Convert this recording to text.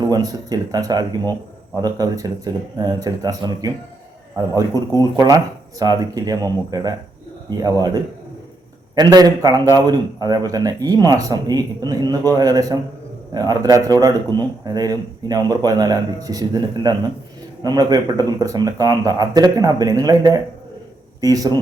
Influence ചെലുത്താൻ സാധിക്കുമോ അതൊക്കെ അവർ ചെലുത്താൻ ശ്രമിക്കും. അത് അവർക്ക് ഉൾക്കൊള്ളാൻ സാധിക്കില്ല മമ്മൂക്കയുടെ ഈ അവാർഡ്. എന്തായാലും കളങ്കാവലും അതേപോലെ തന്നെ ഈ മാസം ഇപ്പം ഇന്നിപ്പോൾ ഏകദേശം അർദ്ധരാത്രിയോട് അടുക്കുന്നു. ഏതായാലും ഈ നവംബർ 14-ാം തീയതി ശിശുദിനത്തിന്റെ അന്ന് നമ്മുടെ പ്രിയപ്പെട്ട ദുൽഖർ സൽമാൻ കാന്ത അതിലൊക്കെയാണ് അഭിനയം. നിങ്ങളതിന്റെ ടീസറും.